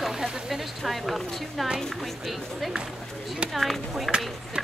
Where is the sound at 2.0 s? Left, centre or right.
Centre.